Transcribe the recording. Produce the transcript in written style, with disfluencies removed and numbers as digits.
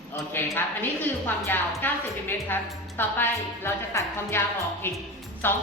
โอเคครับ อันนี้คือความยาว 9 เซนติเมตรครับ ต่อไปเราจะตัดความยาวออกอีก 2